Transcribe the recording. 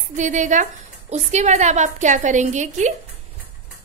दे देगा। उसके बाद अब आप क्या करेंगे कि